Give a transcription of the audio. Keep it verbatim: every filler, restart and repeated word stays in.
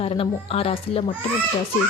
కారణము. ఆ రాశుల్లో మొట్టమొదటి రాశి.